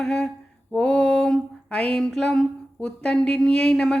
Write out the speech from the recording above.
ஓம் I'm க்ளம் உத்தண்டின்யை நம.